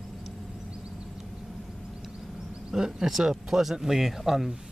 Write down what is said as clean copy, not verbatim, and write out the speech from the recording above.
It's a pleasantly